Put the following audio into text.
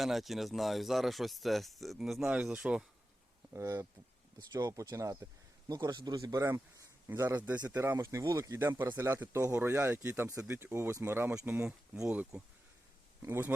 Я навіть і не знаю. Зараз щось це. Не знаю, за що, з чого починати. Ну, коротше, друзі, беремо зараз 10-рамочний вулик і йдемо переселяти того роя, який там сидить у восьмирамочному вулику. У.